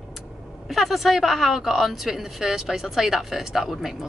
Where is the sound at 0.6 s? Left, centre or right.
Centre.